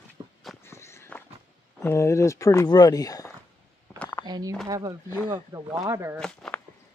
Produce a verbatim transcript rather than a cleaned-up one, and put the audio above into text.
Yeah, it is pretty ruddy. And you have a view of the water.